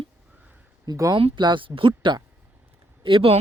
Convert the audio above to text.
গম প্লাস ভুট্টা এবং।